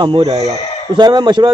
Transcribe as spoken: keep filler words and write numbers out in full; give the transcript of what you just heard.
कम हो जाएगा। तो सर, मैं मशवरा।